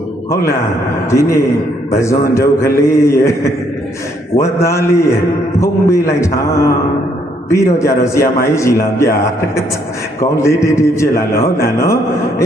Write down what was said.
ဟုတ်လား။ဒီနေ့ပဇွန်တုတ်ကလေးရဲ့ဝတ်သားလေးရဲ့ဖုံးပေးလိုက်တာပြီးတော့ကြတော့ဆီယာမကြီးရှိလာပြကောင်းလေးတေးတေးဖြစ်လာလို့ဟုတ်လားနော်။